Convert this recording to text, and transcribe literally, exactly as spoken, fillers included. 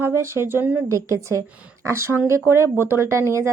হবে সেজন্য ডেকেছে। আর সঙ্গে করে বোতলটা নিয়ে।